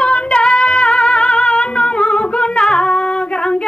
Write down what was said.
Kunda, Numu Kunda, garanke.